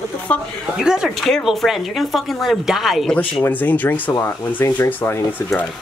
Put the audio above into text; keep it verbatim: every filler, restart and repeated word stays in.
What the fuck? You guys are terrible friends. You're gonna fucking let him die. But listen, when Zane drinks a lot, when Zane drinks a lot, he needs to drive.